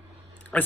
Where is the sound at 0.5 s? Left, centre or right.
Left.